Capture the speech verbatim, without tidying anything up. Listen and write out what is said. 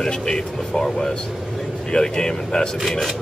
Finished eighth in the Far West. You got a game in Pasadena.